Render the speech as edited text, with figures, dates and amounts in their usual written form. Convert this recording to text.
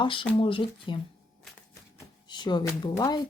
Вашому житті? Що відбувається?